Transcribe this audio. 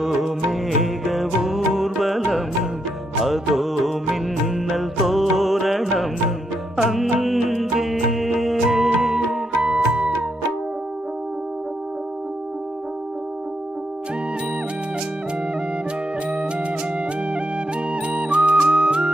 மேக ஊர்வலம், அதோ மின்னல் தோரணம் அங்கே.